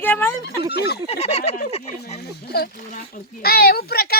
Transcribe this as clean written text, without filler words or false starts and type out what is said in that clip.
ए, उपर.